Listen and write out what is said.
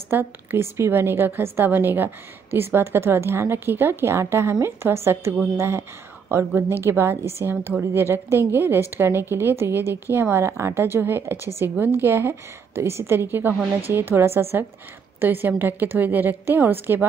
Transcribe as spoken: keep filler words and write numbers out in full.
Crispy बनेगा, खस्ता बनेगा। तो इस बात का थोड़ा ध्यान रखिएगा कि आटा हमें थोड़ा सख्त गूंदना है। और गूंदने के बाद इसे हम थोड़ी देर रख देंगे रेस्ट करने के लिए। तो ये देखिए हमारा आटा जो है अच्छे से गूंद गया है। तो इसी तरीके का होना चाहिए, थोड़ा सा सख्त। तो इसे हम ढक के थोड़ी देर रखते हैं और उसके बाद।